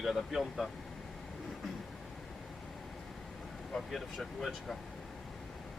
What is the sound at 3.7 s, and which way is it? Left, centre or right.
Speech, centre.